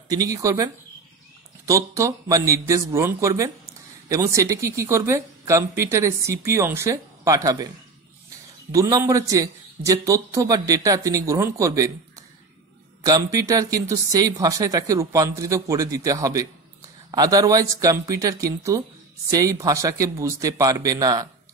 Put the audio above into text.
তিনি কি করবেন? তথ্য বা নির্দেশ গ্রহণ করবেন এবং সেটাকে কি করবে? কম্পিউটারের সিপিইউ অংশে পাঠাবেন। 2 নম্বর হচ্ছে যে তথ্য বা ডেটা তিনি গ্রহণ করবেন, কম্পিউটার কিন্তু সেই ভাষায় তাকে রূপান্তরিত করে দিতে হবে, আদারওয়াইজ কম্পিউটার কিন্তু সেই ভাষাকে বুঝতে পারবে না।